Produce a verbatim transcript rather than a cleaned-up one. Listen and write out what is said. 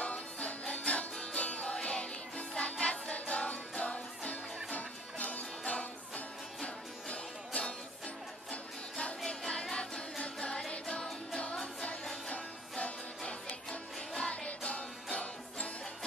Dom, sănățăm, cu coierii dus acasă, dom, dom, sănățăm, dom, dom, sănățăm, dom, dom, sănățăm. Ca pe calea vânătoare, dom, dom, sănățăm, să vâneze căprioare, dom, dom, sănățăm.